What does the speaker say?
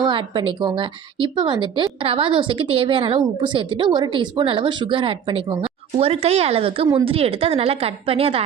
Add பண்ணிக்கோங்க. இப்போ வந்துட்டு ரவா தோசைக்கு தேவையான அளவு உப்பு சேர்த்துட்டு 1 டீஸ்பூன் அளவு சுகர் ஆட் பண்ணிக்கோங்க. ஒரு கை அளவுக்கு முந்திரி எடுத்து அதை நல்லா கட் பண்ணி அதை